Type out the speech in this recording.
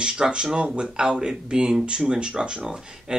Instructional without it being too instructional. And